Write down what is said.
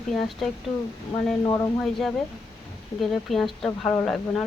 পেঁয়াজটা একটু মানে নরম হয়ে যাবে, গেলে পেঁয়াজটা ভালো লাগবে না।